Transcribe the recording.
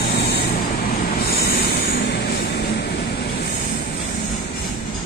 (no speech)